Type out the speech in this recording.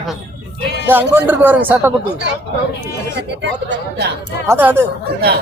இது அங்க ஒன்று இருக்கு பாருங்க சட்டைக்குட்டி. அது அது.